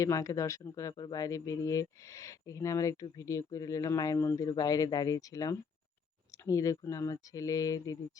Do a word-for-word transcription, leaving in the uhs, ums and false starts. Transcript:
মাকে দর্শন করার পর বাইরে বেরিয়ে এখানে আমরা একটু ভিডিও করে নিলাম, মায়ের মন্দিরের বাইরে দাঁড়িয়েছিলাম। এই দেখুন আমার ছেলে, দিদির।